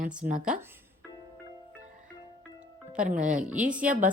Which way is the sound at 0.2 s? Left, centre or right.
Right.